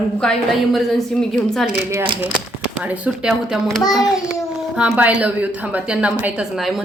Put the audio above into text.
गायूला emergency मी घेऊन चाललेली आहे आणि सुट्ट्या होत्या म्हणून. हां, bye, love you. थांबा, त्यांना माहीतच नाही.